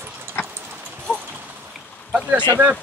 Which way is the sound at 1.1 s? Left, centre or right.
Right.